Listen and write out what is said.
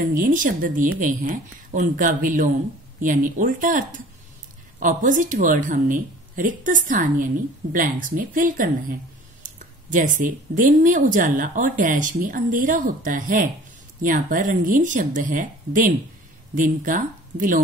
रंगीन शब्द दिए गए हैं उनका विलोम यानी उल्टा अर्थ, ऑपोजिट वर्ड हमने रिक्त स्थान यानी ब्लैंक्स में फिल करना है। जैसे दिन में उजाला और डैश में अंधेरा होता है। यहाँ पर रंगीन शब्द है दिन, दिन का विलोम।